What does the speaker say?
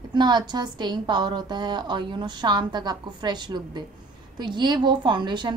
इतना अच्छा staying power होता है और शाम तक आपको फ्रेश लुक दे। तो ये वो फाउंडेशन।